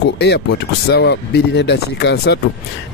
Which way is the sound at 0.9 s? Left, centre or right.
Left.